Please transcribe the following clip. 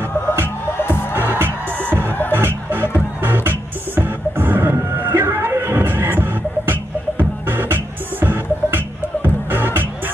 You ready?